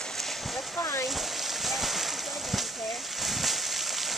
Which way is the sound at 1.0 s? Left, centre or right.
Centre.